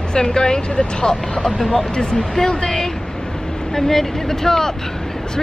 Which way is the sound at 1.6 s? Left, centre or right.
Centre.